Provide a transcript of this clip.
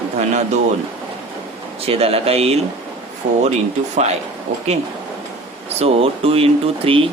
धन दोन, छेदाला काय येईल? 4 into 5. Okay, so 2 into 3.